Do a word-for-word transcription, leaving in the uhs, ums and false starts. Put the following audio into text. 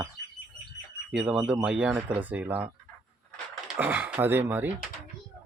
இதை வந்து மையானத்தில் செய்யலாம். அதே மாதிரி.